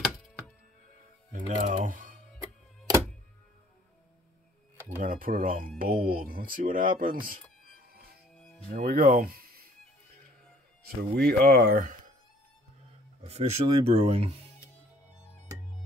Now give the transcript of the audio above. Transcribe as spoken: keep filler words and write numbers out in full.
And now we're gonna put it on bold. Let's see what happens. Here we go. So we are officially brewing.